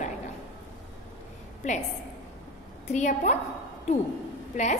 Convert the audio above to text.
आएगा, plus 3/2 plus.